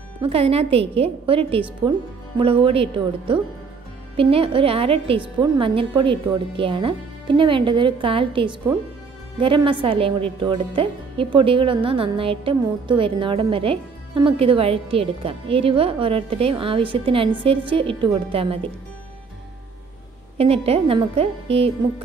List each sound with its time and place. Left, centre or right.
0.2 s a woman's voice: right
20.3 s a woman's voice: right